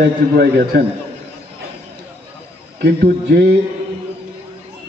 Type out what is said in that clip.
ত্রিপুরায় গেছেন, কিন্তু যে